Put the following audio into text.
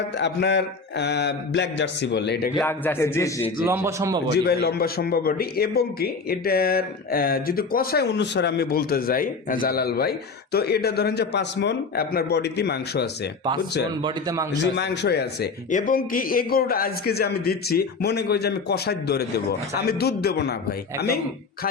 আপনার black jersey বলে এটাকে। Black Jersey, জি। লম্বা সম্ভব। জি ভাই, লম্বা সম্ভব বডি। এবং কি এটার যদি কষাই অনুসারে আমি বলতে যাই জালাল ভাই, তো এটা ধরেন যে 5 মণ আপনার বডিতে মাংস আছে, বুঝছেন? 5 মণ বডিতে মাংস। জি, মাংসই আছে। এবং কি এই গরুটা আজকে যে আমি দিচ্ছি, মনে করি যে আমি কষাই ধরে দেবো, আমি দুধ দেবো না ভাই, আমি।